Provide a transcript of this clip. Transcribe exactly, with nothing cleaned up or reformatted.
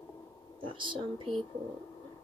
That some people.